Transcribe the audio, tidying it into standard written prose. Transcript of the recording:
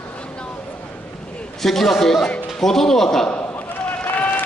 関脇琴ノ若。